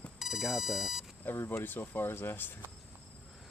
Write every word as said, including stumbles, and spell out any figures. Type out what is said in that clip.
I got that. Everybody so far has asked.